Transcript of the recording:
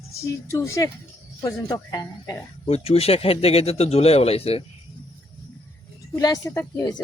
চুষে পর্যন্ত খায় না পেয়ারা। ওই চুষে খাইতে খাইতে তো ঝুলে বলাইছে। চুলাইছে তা কি হয়েছে?